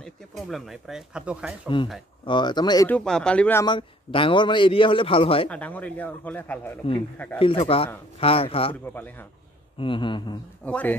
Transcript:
এতিয়া প্ৰব্লেম নাই, প্ৰায় ভাতো খায়, চব খায়। অঁ, তাৰমানে এইটো পালিবলৈ আমাক ডাঙৰ মানে এৰিয়া হ'লে ভাল হয়। ডাঙৰ এৰিয়া হ'লে ভাল হয়, অলপ ফিল্ড থকা, ঘাঁহ ঘাঁহ ফুৰিব পালে। হা। হুম হুম হুম অ'কে।